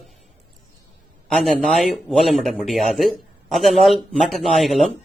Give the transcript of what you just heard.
அந்த நாய் ஓலமிட முடியாது. அதனால் மற்ற நாய்களும்.